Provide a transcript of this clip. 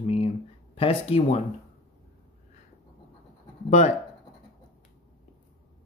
Man. Pesky one. But.